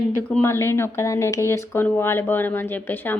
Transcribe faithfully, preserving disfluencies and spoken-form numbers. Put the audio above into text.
ఎందుకు మళ్ళీ నేను ఒక్కదాన్ని ఎట్లా చేసుకొని పోవాలి బోనం అని చెప్పేసి.